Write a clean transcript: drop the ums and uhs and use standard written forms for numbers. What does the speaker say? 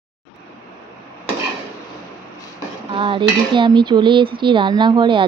আর এদিকে আমি চলে এসেছি রান্নাঘরে। আর